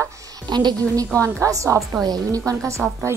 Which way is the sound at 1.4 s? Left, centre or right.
Right.